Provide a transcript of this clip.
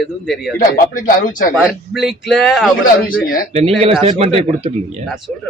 எதுவும் தெரியாது. இல்ல, பப்ளிக்ல அறிவிச்சாங்க. பப்ளிக்ல அவர் நீங்களும் அறிவிச்சீங்க. இல்ல, நீங்களும் ஸ்டேட்மெண்ட்டே கொடுத்துருந்தீங்க. நான் சொல்றேன்.